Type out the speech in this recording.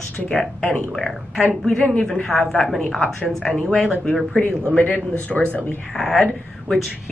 To get anywhere. And we didn't even have that many options anyway. Like, we were pretty limited in the stores that we had, which